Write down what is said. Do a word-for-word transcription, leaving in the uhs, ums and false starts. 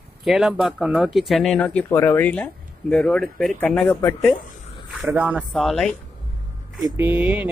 கேளம்பாக்கம் நோக்கி சென்னை நோக்கி போகிற வழியில் இந்த ரோடுக்கு பேர் கண்ணகப்பட்டு பிரதான சாலை. இப்படியே.